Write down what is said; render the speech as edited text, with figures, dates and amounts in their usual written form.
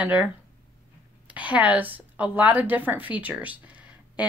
Has a lot of different features.